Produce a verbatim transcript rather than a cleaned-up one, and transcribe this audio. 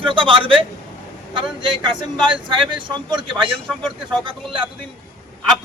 বাড়বে, কারণ যে কাসেম ভাই সাহেবের সম্পর্কে, ভাইজান সম্পর্কে শওকত মোল্লা এতদিন।